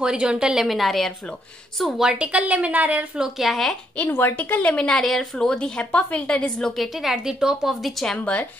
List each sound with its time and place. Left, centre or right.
0.0 s a woman's voice: centre
0.7 s a woman's voice: centre
2.1 s a woman's voice: right
3.2 s a woman's voice: centre
4.1 s speech: left
4.4 s speech: left
4.7 s a woman's voice: centre
7.0 s a woman's voice: centre
7.8 s speech: centre